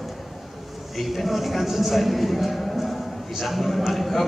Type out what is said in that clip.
Ich bin nur die ganze Zeit ruhig. Ich sage nur meine Körper.